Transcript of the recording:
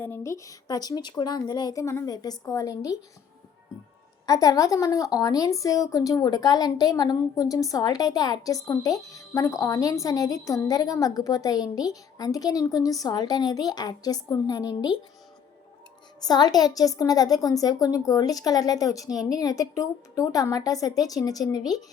పచ్చిమిర్చి కూడా అందులో అయితే మనం వేపేసుకోవాలండి. ఆ తర్వాత మనం ఆనియన్స్ కొంచెం ఉడకాలంటే మనం కొంచెం సాల్ట్ అయితే యాడ్ చేసుకుంటే మనకు ఆనియన్స్ అనేది తొందరగా మగ్గిపోతాయండి. అందుకే నేను కొంచెం సాల్ట్ అనేది యాడ్ చేసుకుంటున్నానండి. సాల్ట్ యాడ్ చేసుకున్న తర్వాత కొంచెంసేపు కొంచెం గోల్డిష్ కలర్లో అయితే వచ్చినాయండి. నేనైతే టూ టమాటాస్ అయితే చిన్న చిన్నవి.